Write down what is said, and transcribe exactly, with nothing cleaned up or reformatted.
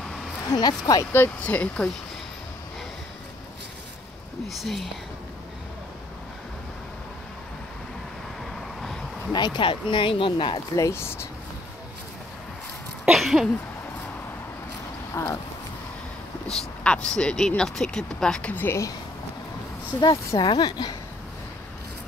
And that's quite good too, because let me see. I can make out the name on that at least. Oh, there's absolutely nothing at the back of here. So that's that.